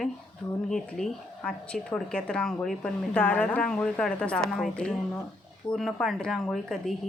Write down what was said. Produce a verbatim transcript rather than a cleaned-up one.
धुवून घेतली. आजची थोडक्यात रांगोळी पण मी दारात रांगोळी काढत असताना मैत्रिणींनो, पूर्ण पांढरी रांगोळी कधीही.